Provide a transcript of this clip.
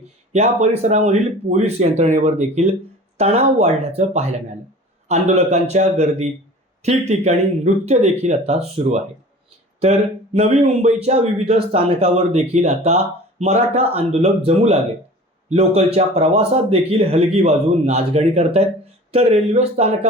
या परिसरामधील पोलीस यंत्रणेवर देखील तणाव वाढल्याचं पाहायला मिळालं. आंदोलकांच्या गर्दीत ठिकठिकाणी नृत्य देखील आता सुरू आहे. तर नवी मुंबईच्या विविध स्थानकावर देखील आता मराठा आंदोलक जमू लागले. लोकलच्या प्रवासात देखील हलगी वाजवून नाचगाणी करतायत. तर रेल्वे स्थानका.